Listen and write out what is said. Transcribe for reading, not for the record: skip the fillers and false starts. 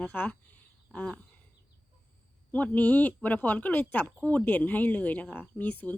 นะคะ งวดนี้วรพรก็เลยจับคู่เด่นให้เลยนะคะ มี